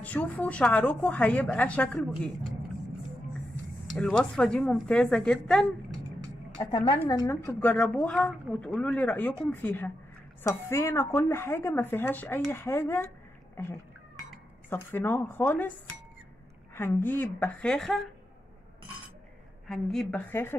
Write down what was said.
هتشوفوا شعركم هيبقى شكله إيه. الوصفة دي ممتازة جدا، أتمنى ان انتوا تجربوها وتقولوا لي رأيكم فيها. صفينا كل حاجة، ما فيهاش اي حاجة اهي، صفيناها خالص. هنجيب بخاخة.